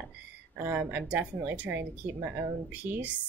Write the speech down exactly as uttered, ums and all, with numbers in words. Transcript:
Um, I'm definitely trying to keep my own peace.